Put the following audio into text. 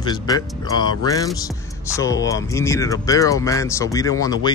His rims, so he needed a barrel, man. So we didn't want to wait.